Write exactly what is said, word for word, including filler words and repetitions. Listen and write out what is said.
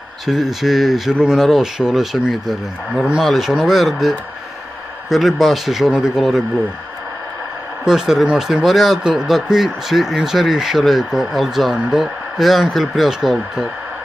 Si, si, si illumina rosso l'S-meter, normali sono verdi, quelli bassi sono di colore blu. Questo è rimasto invariato, da qui si inserisce l'eco alzando e anche il preascolto.